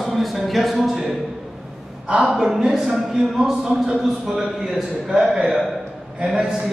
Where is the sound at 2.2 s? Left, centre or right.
Centre.